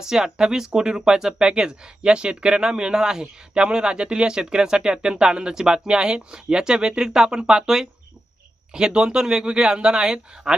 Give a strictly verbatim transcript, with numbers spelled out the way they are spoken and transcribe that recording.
अठ्ठावीस कोटी रुपयाचं पॅकेज या शेतकऱ्यांना मिळणार आहे. त्यामुळे राज्यातील या शेतकऱ्यांसाठी अत्यंत आनंदाची बातमी आहे. याच्या व्यतिरिक्त आपण पाहतोय, हे दोन दोन वेगवेगळे अनुदान आहेत. आणि.